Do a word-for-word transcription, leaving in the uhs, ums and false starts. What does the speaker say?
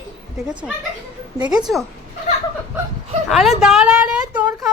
দেখেছো দেখেছো? আরে দাঁড়া রে, তোর।